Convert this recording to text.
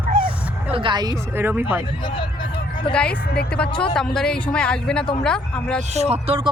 তো গাইস, এরমই হয়। তো গাইস, দেখতে পাচ্ছ, দামোদরে এই সময় আসবে না তোমরা। আমরা হচ্ছে সতর্ক।